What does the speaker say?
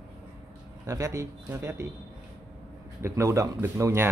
Ra vét đi, ra vét đi. Đực nâu đậm, đực nâu nhạt.